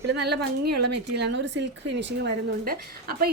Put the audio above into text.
നല്ല ഭംഗിയുള്ള മെറ്റീരിയലാണ്. ഒരു സിൽക്ക് ഫിനിഷിങ് വരുന്നുണ്ട്. അപ്പോൾ.